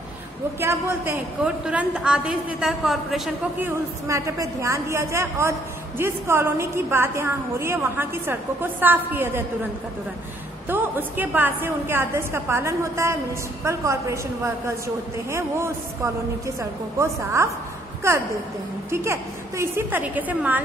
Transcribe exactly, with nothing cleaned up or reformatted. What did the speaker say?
वो क्या बोलते हैं, कोर्ट तुरंत आदेश देता है कॉरपोरेशन को कि उस मैटर पे ध्यान दिया जाए और जिस कॉलोनी की बात यहाँ हो रही है वहाँ की सड़कों को साफ किया जाए तुरंत का तुरंत। तो उसके बाद से उनके आदेश का पालन होता है। Municipal corporation workers जो होते हैं वो उस कॉलोनी की सड़कों को साफ कर देते हैं, ठीक है। तो इसी तरीके से मान।